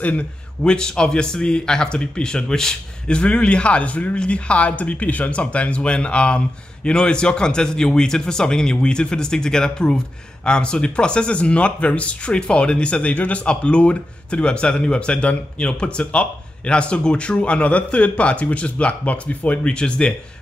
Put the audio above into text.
In which obviously I have to be patient, which is really, really hard. It's really, really hard to be patient sometimes when, you know, it's your content and you're waiting for something and you're waiting for this thing to get approved. So the process is not very straightforward in the sense that you don't just upload to the website and the website done, you know, puts it up. It has to go through another third party, which is Blackbox, before it reaches there.